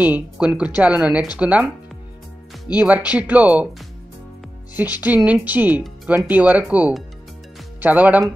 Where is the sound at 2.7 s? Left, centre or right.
Centre.